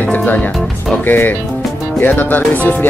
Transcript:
Ceritanya. Oke. Ya, Tata Yusuf.